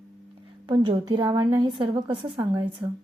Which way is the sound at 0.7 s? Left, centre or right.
Centre.